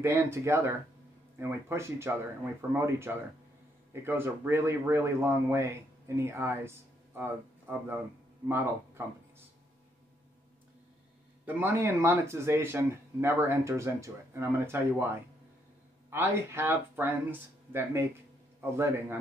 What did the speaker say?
Band together and we push each other and we promote each other, it goes a really, really long way in the eyes of the model companies. The money and monetization never enters into it, and I'm going to tell you why. I have friends that make a living on